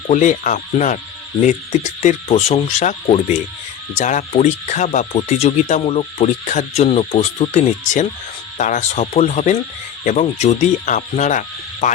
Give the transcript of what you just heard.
সকলে আপনার নেতৃত্বের প্রশংসা করবে। যারা পরীক্ষা বা প্রতিযোগিতামূলক পরীক্ষার জন্য প্রস্তুতি নিচ্ছেন তারা সফল হবেন এবং যদি আপনারা।